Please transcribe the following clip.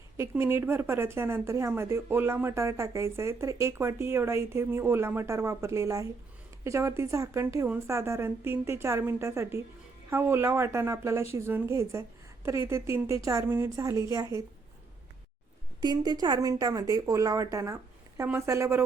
एक मिनिटभर परतल्यानंतर ह्यामध्ये ओला मटार टाकायचा आहे. तर एक वाटी एवढा इथे मी ओला मटार वापरलेला आहे. याच्यावरती झाकण ठेवून साधारण 3 ते 4 मिनिटासाठी हा ओला वाटाणा आपल्याला शिजवून घ्यायचा आहे. तर इथे 3 ते 4 मिनिट झालेले आहेत. 3 ते 4 मिनिटामध्ये ओला वाटाणा ह्या मसाल्याबरोबर.